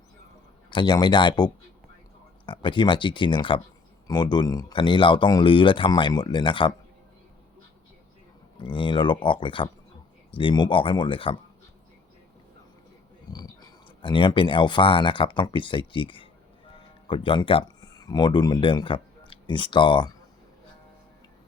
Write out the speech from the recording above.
ถ้ายังไม่ได้ปุ๊บ ไปที่ Magisk ทีหนึ่งครับ โมดูลคราวนี้เราต้องรื้อและทำใหม่หมดเลยนะครับ นี่เราลบออกเลยครับ รีมูฟออกให้หมดเลยครับ อันนี้มันเป็นอัลฟานะครับ ต้องปิด Zygisk กดย้อนกลับโมดูลเหมือนเดิมครับ install.